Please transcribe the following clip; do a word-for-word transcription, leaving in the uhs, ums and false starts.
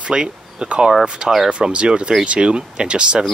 Inflate the car tire from zero to thirty-two in just seven.